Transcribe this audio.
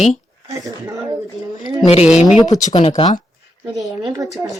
4 దినములు మీరు ఏమీ పుచ్చుకొనక మీరేమీ పుచ్చుకొనక.